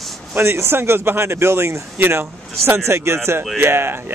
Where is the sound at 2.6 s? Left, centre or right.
Right.